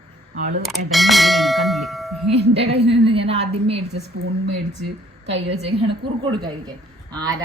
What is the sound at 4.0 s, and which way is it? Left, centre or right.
A woman's voice, right.